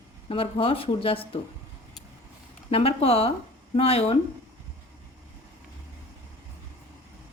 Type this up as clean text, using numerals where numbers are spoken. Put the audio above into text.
Number ঘ সূর্যাস্ত। Number ক নয়ন।